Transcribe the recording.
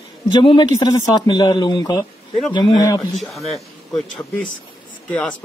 जम्मू में किस तरह से साथ मिल रहा है लोगों का? जम्मू है आप हमें कोई 26 के आसपास।